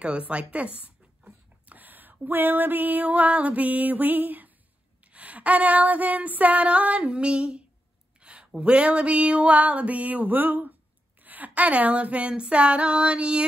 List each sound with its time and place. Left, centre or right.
0.0 s speech: right
5.0 s female singing: right